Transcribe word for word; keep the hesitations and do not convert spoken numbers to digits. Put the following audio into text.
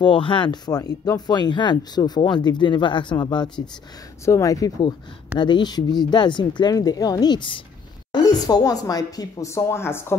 For hand for it don't fall in hand. So for once, Davido never asked him about it. So my people, now the issue be that's him clearing the air on it. At least for once, my people, someone has come.